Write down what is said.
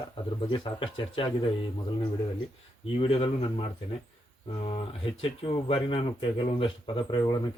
ಅದ್ರ ಬಗ್ಗೆ ಸಾಕಷ್ಟು ಚರ್ಚೆ ಆಗಿದೆ ಈ ಮೊದಲನೇ ವಿಡಿಯೋದಲ್ಲಿ. ಈ ವಿಡಿಯೋದಲ್ಲೂ ನಾನು ಮಾಡ್ತೇನೆ. ಹೆಚ್ಚೆಚ್ಚು ಬಾರಿ ನಾನು ಕೆಲವೊಂದಷ್ಟು ಪದಪ್ರಯೋಗಗಳನ್ನು.